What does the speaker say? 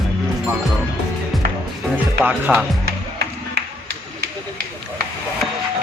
Mal rao. Pakha.